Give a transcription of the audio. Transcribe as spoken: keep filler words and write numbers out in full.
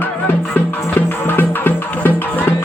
(no speech)